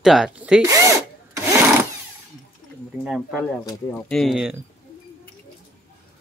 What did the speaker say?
Dadi. Penting nempel ya berarti oke. Iya.